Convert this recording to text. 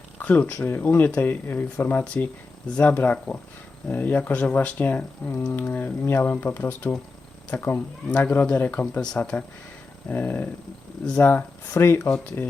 Klucz. U mnie tej informacji zabrakło, jako że właśnie miałem po prostu taką nagrodę, rekompensatę za free od